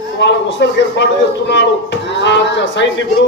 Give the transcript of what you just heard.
వాళ్ళ వసతులకు ఏర్పాటు చేస్తున్నాడు. ఆ సైనికులు.